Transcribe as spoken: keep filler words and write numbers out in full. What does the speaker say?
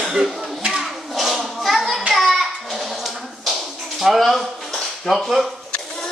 Hello. Chocolate.